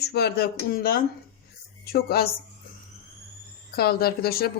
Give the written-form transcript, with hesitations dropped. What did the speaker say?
3 bardak undan çok az kaldı arkadaşlar. Bu